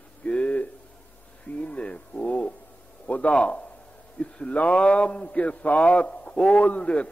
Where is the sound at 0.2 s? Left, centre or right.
Left.